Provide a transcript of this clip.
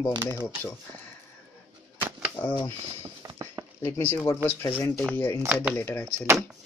Bombay, hope so. Let me see what was present here inside the letter actually.